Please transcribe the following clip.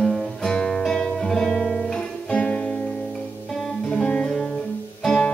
(no speech)